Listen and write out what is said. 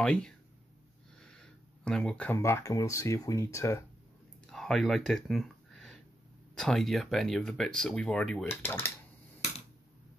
And then we'll come back and we'll see if we need to highlight it and tidy up any of the bits that we've already worked on.